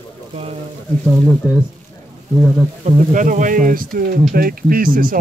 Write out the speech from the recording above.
It's only a test. We are not But the better way is to take pieces.